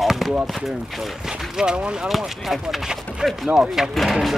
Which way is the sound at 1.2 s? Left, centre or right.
Centre.